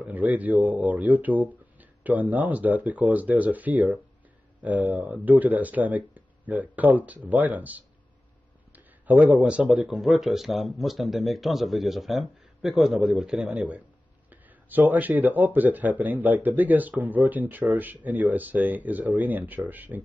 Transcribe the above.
In radio or YouTube to announce that, because there's a fear due to the Islamic cult violence. However, when somebody converts to Islam, Muslim, they make tons of videos of him because nobody will kill him anyway. So actually the opposite happening, like the biggest converting church in USA is Iranian church in